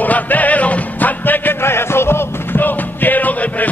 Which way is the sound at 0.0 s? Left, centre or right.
Left.